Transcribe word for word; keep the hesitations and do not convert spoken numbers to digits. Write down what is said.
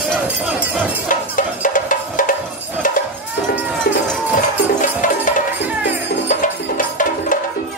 (no speech)